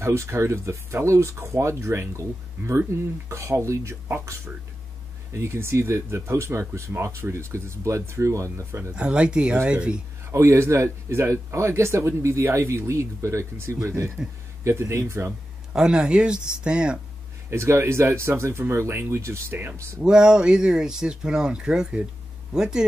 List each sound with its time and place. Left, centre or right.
0.0 s speech: right
8.9 s speech: centre
10.3 s speech: right
15.7 s speech: centre
17.5 s speech: right
20.1 s speech: centre